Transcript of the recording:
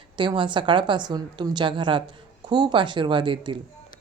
तेव्हा सकाळपासून तुमच्या घरात खूप आशीर्वाद येतील.